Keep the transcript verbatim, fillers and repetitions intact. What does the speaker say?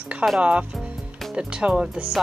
Cut off the toe of the sock.